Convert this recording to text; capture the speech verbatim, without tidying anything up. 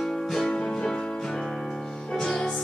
Just